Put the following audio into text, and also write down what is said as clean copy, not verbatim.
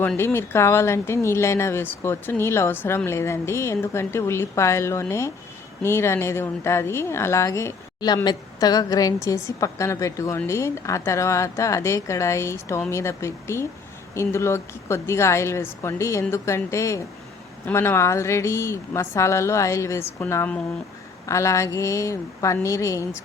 మీరు కావాలంటే నీళ్ళైనా వేసుకోవచ్చు, నీళ్ళు అవసరం లేదండి, ఎందుకంటే ఉల్లిపాయల్లోనే నీరు అనేది ఉంటుంది. అలాగే ఇలా మెత్తగా గ్రైండ్ చేసి పక్కన పెట్టుకోండి. ఆ తర్వాత అదే కడాయి స్టవ్ మీద పెట్టి ఇందులోకి కొద్దిగా ఆయిల్ వేసుకోండి. ఎందుకంటే మనం ఆల్రెడీ మసాలాలో ఆయిల్ వేసుకున్నాము, అలాగే పన్నీర్.